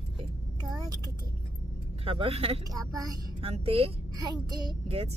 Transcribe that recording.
খাবার আনতে গেছে।